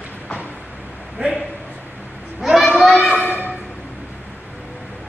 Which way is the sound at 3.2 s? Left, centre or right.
Left.